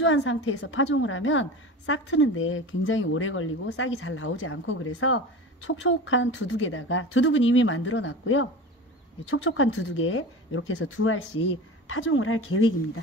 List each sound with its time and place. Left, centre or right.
0.0 s a woman's voice: left